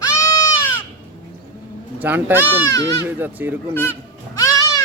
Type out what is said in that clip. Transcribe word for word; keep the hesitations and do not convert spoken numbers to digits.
জানটা একদম বের হয়ে যাচ্ছে এরকমই।